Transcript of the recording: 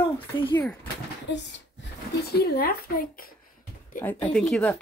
No, stay here. Did he left? Like, I think he left.